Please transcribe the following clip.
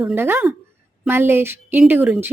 ఉండగా మల్లేష్ ఇంటి గురించి.